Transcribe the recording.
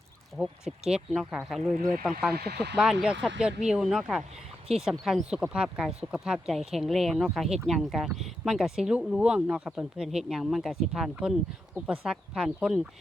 67 เนาะค่ะ ค่ะ รวยๆ ปังๆ ทุกๆ บ้าน ยอดซับยอดวิวเนาะค่ะ ที่สำคัญสุขภาพกายสุขภาพใจแข็งแรงเนาะค่ะ เฮ็ดหยังกะมันกะสิลุล่วงเนาะค่ะเพื่อนๆ เฮ็ดหยังมันกะสิผ่านพ้นอุปสรรค ผ่านพ้น